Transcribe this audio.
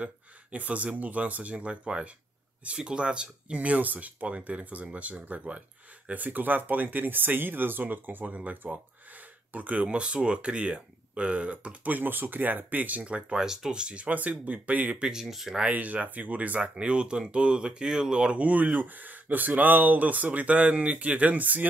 Em fazer mudanças intelectuais. As dificuldades imensas que podem ter em fazer mudanças intelectuais. A dificuldade que podem ter em sair da zona de conforto intelectual. Porque uma pessoa cria, porque depois de uma pessoa criar apegos intelectuais de todos os tipos, podem ser apegos emocionais, à figura Isaac Newton, todo aquele orgulho nacional da seleção britânica e a grande ciência.